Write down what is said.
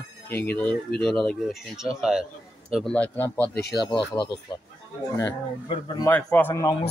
Keyingi videolarda ko'rishguncha xayr. Bir like bilan поддержка bo'lasizlar, do'stlar. Mana. Bir like bosing.